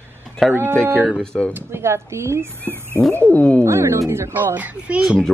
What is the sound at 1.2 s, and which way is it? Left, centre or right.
Speech, centre.